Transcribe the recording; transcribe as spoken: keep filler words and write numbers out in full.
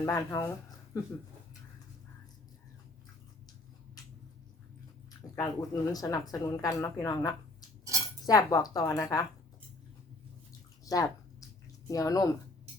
บ้านเฮา การอุดหนุนสนับสนุนกันเนาะพี่น้องเนาะ แซ่บบอกต่อนะคะ แซ่บ เหนียวนุ่ม